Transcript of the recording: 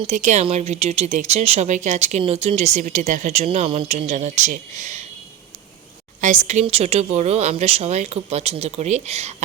থেকে আমার ভিডিওটি দেখছেন সবাইকে আজকে নতুন রেসিপিটি দেখার জন্য আমন্ত্রণ জানাচ্ছি। আইসক্রিম ছোট বড় আমরা সবাই খুব পছন্দ করি।